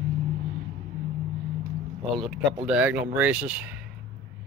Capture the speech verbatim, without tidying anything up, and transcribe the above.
Welded a couple diagonal braces.